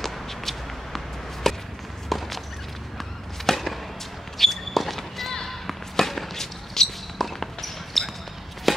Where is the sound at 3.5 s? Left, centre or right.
Centre.